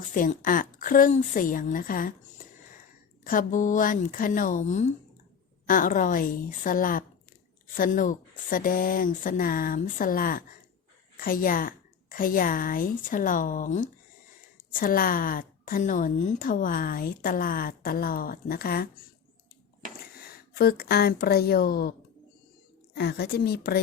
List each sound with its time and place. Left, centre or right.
0.1 s a woman's voice: left
20.1 s speech: left
23.0 s a woman's voice: left